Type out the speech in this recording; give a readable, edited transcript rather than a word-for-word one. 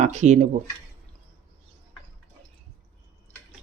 মাখিয়ে নেব।